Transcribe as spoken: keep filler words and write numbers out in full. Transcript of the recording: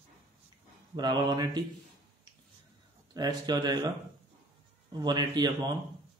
बराबर one eighty. तो x क्या हो जाएगा? One eighty upon.